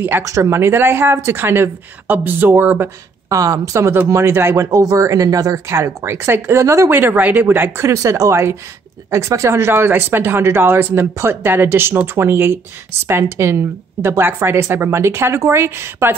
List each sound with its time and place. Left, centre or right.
0.2 s a woman's voice: right
3.3 s a woman's voice: right
4.6 s a woman's voice: right
6.9 s a woman's voice: right